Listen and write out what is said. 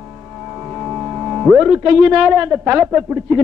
ஒரு கையினாலே அந்த தலப்பை பிடிச்சு.